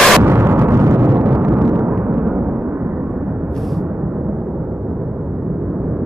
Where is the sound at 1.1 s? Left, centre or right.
Right.